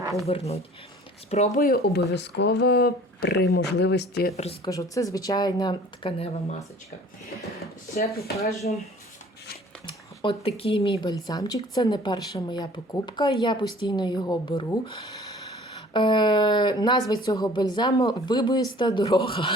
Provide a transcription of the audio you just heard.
Повернуть. Спробую обов'язково при можливості розкажу. Це звичайна тканева масочка. Ще покажу от такий мій бальзамчик. Це не перша моя покупка, я постійно його беру. Назва цього бальзаму «Вибоїста дорога».